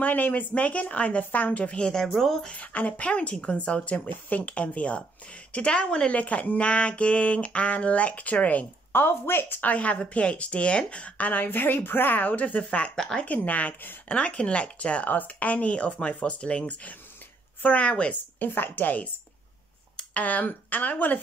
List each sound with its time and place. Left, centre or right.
0.0 s speech: left; by 2.3 s centre
2.5 s speech: left
8.9 s a woman's voice: left
9.6 s speech: left
12.9 s a woman's voice: centre
13.2 s speech: left
18.4 s speech: left